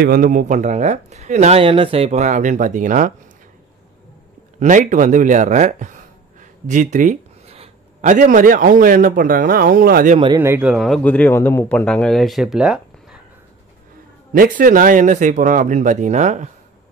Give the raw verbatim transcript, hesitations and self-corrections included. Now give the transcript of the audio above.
வந்து மூவ் பண்ணுறாங்க. நான் என்ன செய்ய போகிறேன் அப்படின்னு பார்த்தீங்கன்னா நைட் வந்து விளையாடுறேன் ஜி த்ரீ. அதே மாதிரி அவங்க என்ன பண்ணுறாங்கன்னா அவங்களும் அதே மாதிரி நைட் விளையாடுறாங்க, குதிரையை வந்து மூவ் பண்ணுறாங்க எல் ஷேப்பில். நெக்ஸ்ட்டு நான் என்ன செய்ய போகிறேன் அப்படின்னு பார்த்தீங்கன்னா.